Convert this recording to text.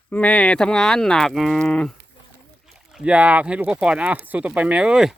แม่ทำงานหนัก อยากให้ลูกพักผ่อนอ่ะสู้ต่อไปแม่เอ้ย